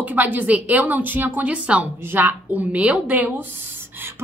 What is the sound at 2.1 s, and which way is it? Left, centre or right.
Speech, right.